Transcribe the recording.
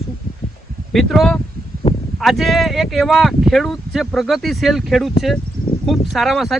છું. મિત્રો, આજે એક એવા ખેડૂત જે પ્રગતિશીલ ખેડૂત છે, ખૂબ સારામાં સારી.